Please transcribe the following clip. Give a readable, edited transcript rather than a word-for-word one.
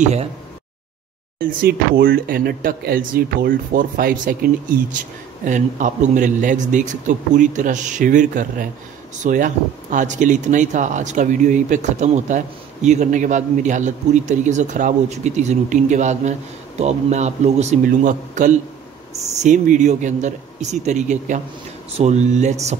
है L-sit hold and a tuck L-sit hold for 5 second each. And आप लोग मेरे लेग्स देख सकते हो पूरी तरह शिविर कर रहे हैं। सो या आज के लिए इतना ही था। आज का वीडियो यहीं पे ख़त्म होता है। ये करने के बाद मेरी हालत पूरी तरीके से ख़राब हो चुकी थी इस रूटीन के बाद में। तो अब मैं आप लोगों से मिलूँगा कल सेम वीडियो के अंदर इसी तरीके का। So let's.